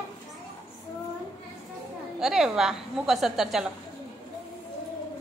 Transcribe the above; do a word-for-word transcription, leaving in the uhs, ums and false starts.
અરે વાહ, મૂકો સત્તર. ચાલો.